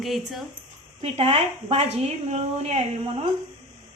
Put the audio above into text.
घ्यायचं. पीठ आहे, भाजी मिळून यावी म्हणून.